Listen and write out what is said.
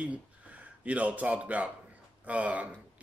You know, talked about.